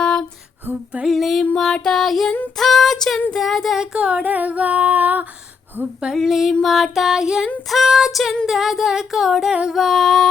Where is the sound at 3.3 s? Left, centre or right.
Centre.